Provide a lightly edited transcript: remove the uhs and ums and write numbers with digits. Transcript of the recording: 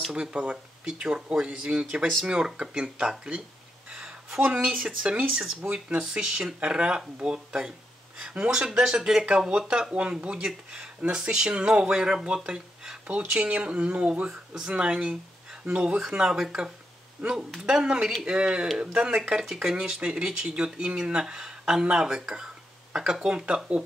Выпала пятерка, ой, извините, восьмерка пентаклей. Фон месяца. Месяц будет насыщен работой. Может, даже для кого-то он будет насыщен новой работой, получением новых знаний, новых навыков. Ну, в данной карте, конечно, речь идет именно о навыках, о каком-то опыте.